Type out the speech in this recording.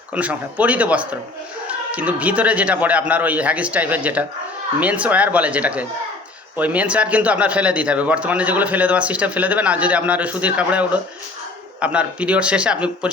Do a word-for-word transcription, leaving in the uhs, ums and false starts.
কোনো সমস্যা নেই, পরিহিত বস্ত্র। কিন্তু ভিতরে যেটা পড়ে আপনার ওই হ্যাগিস টাইপের, যেটা মেন্স ওয়্যার বলে যেটাকে, ওই মেন্স ওয়্যার কিন্তু আপনার ফেলে দিতে হবে। বর্তমানে যেগুলো ফেলে দেওয়ার সিস্টেম ফেলে দেবেন। আর যদি আপনার ওই সুতির কাপড়ে ওগুলো আপনার পিরিয়ড শেষে আপনি।